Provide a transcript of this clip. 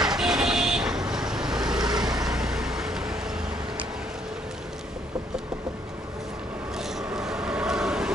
(no speech)